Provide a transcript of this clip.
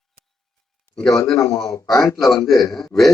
இங்கே வந்து நம்ம பேண்ட்ல வந்து.